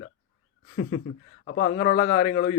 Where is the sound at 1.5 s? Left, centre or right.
Left.